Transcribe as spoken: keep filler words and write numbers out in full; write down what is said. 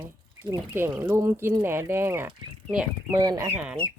กินเก่งลุมกินแหนแดงอ่ะ เนี่ยเมินอาหาร